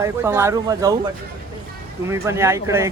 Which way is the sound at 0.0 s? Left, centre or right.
Centre.